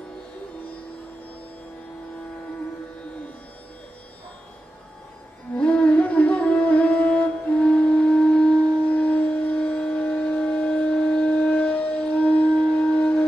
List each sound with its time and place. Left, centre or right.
5.6 s music: centre
8.2 s shofar: left